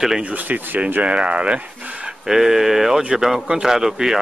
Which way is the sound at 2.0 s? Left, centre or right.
Centre.